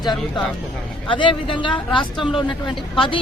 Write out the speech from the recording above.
జరుగుతా ఉంది. అదేవిధంగా రాష్ట్రంలో ఉన్నటువంటి 10